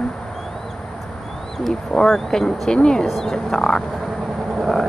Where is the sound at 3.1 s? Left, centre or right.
Centre.